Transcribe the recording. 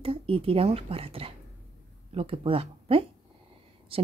Y tiramos para atrás lo que podamos, ¿veis? Se